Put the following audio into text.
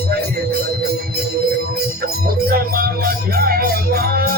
उत्तम मध्यम.